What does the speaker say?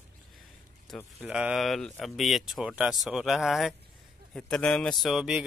तो फिलहाल अभी ये छोटा सो रहा है, इतने में सो भी।